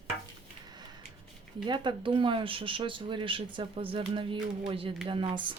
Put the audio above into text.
Я так думаю, що щось вирішиться по зерновій угоді для нас.